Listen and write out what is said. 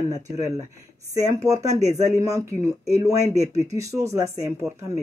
Naturels là. C'est important, des aliments qui nous éloignent des petites choses là, c'est important. Mais